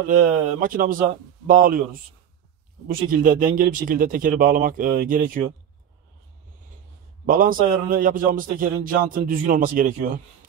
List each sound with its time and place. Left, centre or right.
0.1 s a man's voice: right
7.2 s a man's voice: right